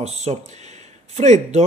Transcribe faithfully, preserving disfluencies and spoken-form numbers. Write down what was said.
Osso. Freddo.